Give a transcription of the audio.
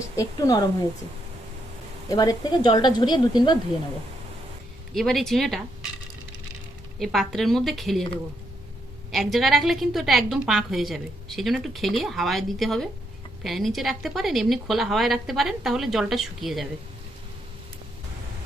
একটু নরম হয়েছে। এবার এর থেকে জলটা ঝরিয়ে দু তিনবার ধুয়ে নেব। এবার এই চিঁড়েটা এই পাত্রের মধ্যে খেলিয়ে দেবো। এক জায়গায় রাখলে কিন্তু এটা একদম পাক হয়ে যাবে, সেই জন্য একটু খেলিয়ে হাওয়ায় দিতে হবে। ফ্যানের নিচে রাখতে পারেন, এমনি খোলা হাওয়ায় রাখতে পারেন, তাহলে জলটা শুকিয়ে যাবে।